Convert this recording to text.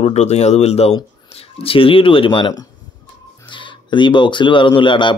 ഇട്ട് കൊടുത്തു കഴിഞ്ഞാൽ അത് വലുതാവും. ചെറിയൊരു വരുമാനം. അത് ഈ ബോക്സിൽ വേറെ ഒന്നുമില്ല.